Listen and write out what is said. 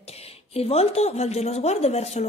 Il volto volge lo sguardo verso